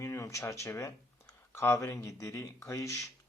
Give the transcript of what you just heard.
Alüminyum çerçeve, kahverengi deri kayış.